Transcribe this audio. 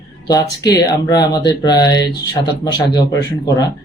তো আজকে আমরা আমাদের প্রায় 7-8 মাস আগে অপারেশন করা।